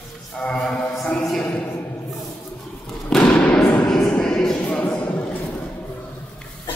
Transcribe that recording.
Саму технику. У нас есть КЕ-20.